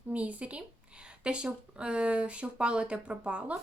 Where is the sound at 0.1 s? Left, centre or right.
Right.